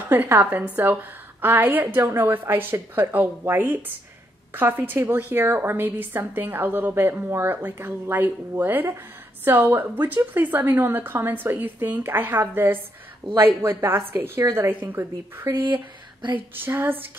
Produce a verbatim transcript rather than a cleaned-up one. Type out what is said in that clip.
What happened. So I don't know if I should put a white coffee table here or maybe something a little bit more like a light wood. So would you please let me know in the comments what you think? I have this light wood basket here that I think would be pretty, but I just